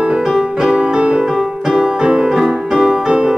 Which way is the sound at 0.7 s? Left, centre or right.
Right.